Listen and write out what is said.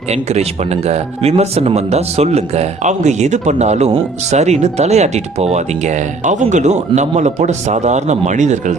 Encourage பண்ணுங்க. விமர்சனம் வந்தா சொல்லுங்க. அவங்க எது பண்ணாலும் சரின்னு தலையாட்டிட்டு போவாதீங்க. அவங்களும் நம்மள போல சாதாரண மனிதர்கள்.